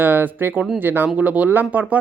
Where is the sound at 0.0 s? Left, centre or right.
Right.